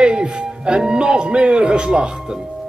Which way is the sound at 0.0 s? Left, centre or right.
Centre.